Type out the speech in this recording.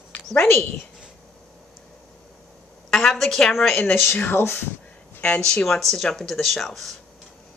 Rennie! I have the camera in the shelf, and she wants to jump into the shelf.